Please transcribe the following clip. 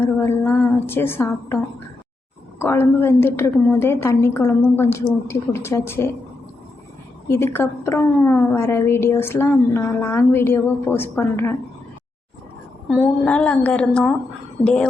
வறுவல்லாம் வச்சு சாப்பிட்டோம். குழம்பு வெந்துட்டுருக்கும் போதே தண்ணி குழம்பும் கொஞ்சம் ஊற்றி குடித்தாச்சு. இதுக்கப்புறம் வர வீடியோஸ்லாம் நான் லாங் வீடியோவாக போஸ்ட் பண்ணுறேன். 3 நாள் அங்கே இருந்தோம். டே.